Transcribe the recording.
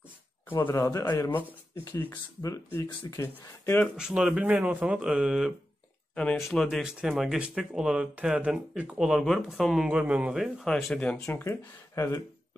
Kwadrady aýyrmak 2x1 x2. Eger şulary bilmeýän bolsaňyz, ýagny şulara degişli tema geçdik. Olary täzeden ilk olary görüp, soň muny görmegiňizi haýyş edýän. Çünki häzir.